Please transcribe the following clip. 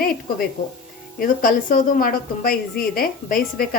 ಇಟ್ಕೋಬೇಕು. ಇದು ಕಲಸೋದು ಮಾಡೋದು ತುಂಬ ಈಸಿ ಇದೆ. ಬೇಯಿಸ್ಬೇಕಾ.